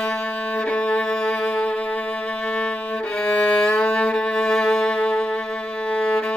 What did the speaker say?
(no speech)